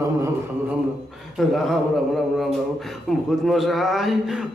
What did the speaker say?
রাম রাম রাম রাম রাম রাম রাম রাম রাম রাম। ভূত মশাই।